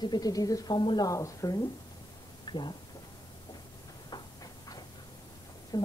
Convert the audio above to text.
Sie bitte dieses Formular ausfüllen? Ja.